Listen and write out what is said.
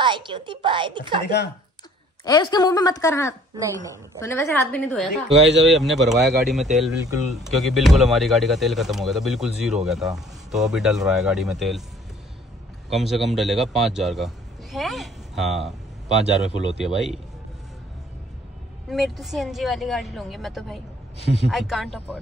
Cutie pie दिखा। दिखा। ए उसके मुंह में मत कर हाथ। नहीं, नहीं, तूने वैसे हाथ भी नहीं धोया था। तो गाइस अभी हमने भरवाया गाड़ी में तेल बिल्कुल, क्योंकि बिल्कुल हमारी गाड़ी का तेल खत्म हो गया था, बिल्कुल जीरो हो गया था। तो अभी डल रहा है गाड़ी में तेल, कम से कम डलेगा 5000 का। है? हाँ, 5000 में फुल होती है भाई। मेरी तो सीएनजी वाली गाड़ी लूंगी मैं तो भाई। I can't afford.